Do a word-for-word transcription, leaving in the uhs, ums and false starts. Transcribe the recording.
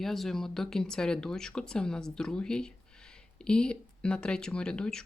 В'язуємо до кінця рядочку, це у нас другий, і на третьому рядочку.